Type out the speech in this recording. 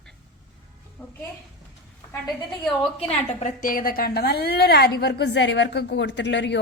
Okay, കണ്ടോ, ഇതിന്റെ യോക്കിനാട്ടോ പ്രത്യേകത. കണ്ടോ, നല്ലൊരു അരിവർക്കും സരിവർക്കും ഒക്കെ കൊടുത്തിട്ടുള്ള ഒരു.